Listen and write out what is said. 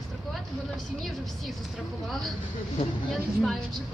Страхувати, бо на всі вже всіх застрахувала. Я не знаю вже.